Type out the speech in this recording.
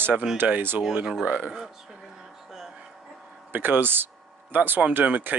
7 days all in a row. Because that's what I'm doing with